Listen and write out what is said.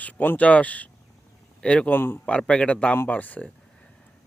50 এরকম পার প্যাকেটের দাম বাড়ছে।